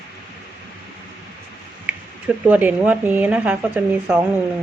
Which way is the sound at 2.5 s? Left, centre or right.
Centre.